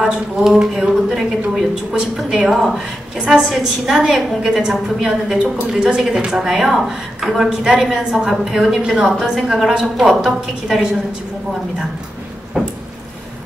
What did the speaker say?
가지고 배우분들에게도 여쭙고 싶은데요. 이게 사실 지난해에 공개된 작품이었는데 조금 늦어지게 됐잖아요. 그걸 기다리면서 배우님들은 어떤 생각을 하셨고 어떻게 기다리셨는지 궁금합니다.